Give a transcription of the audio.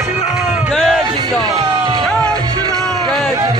Jai Shri Ram, Jai Shri Ram.